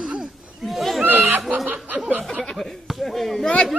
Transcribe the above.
Bro, I